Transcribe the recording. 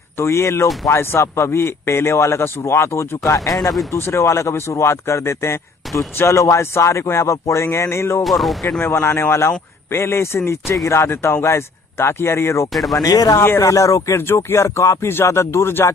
तो ये लो भाई साहब अभी पहले वाला का शुरुआत हो चुका है एंड अभी दूसरे वाला का भी शुरुआत कर देते हैं। तो चलो भाई सारे को यहाँ पर फोड़ेंगे एंड इन लोगों को रॉकेट में बनाने वाला हूँ। पहले इसे नीचे गिरा देता हूँ गाइस ताकि यार ये रॉकेट बने। ये रहा पहला रॉकेट जो कि यार काफी ज्यादा दूर जा।